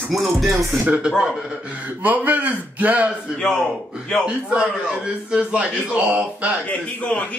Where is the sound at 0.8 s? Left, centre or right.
Centre.